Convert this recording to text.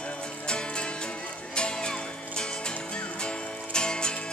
(no speech)